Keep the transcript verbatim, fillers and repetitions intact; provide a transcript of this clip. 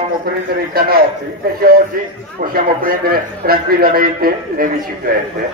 Prendere i canotti, invece oggi possiamo prendere tranquillamente le biciclette.